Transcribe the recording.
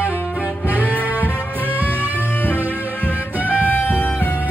(no speech)